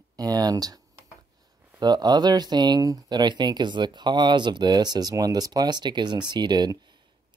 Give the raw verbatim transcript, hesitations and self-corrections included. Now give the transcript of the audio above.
And the other thing that I think is the cause of this is when this plastic isn't seated,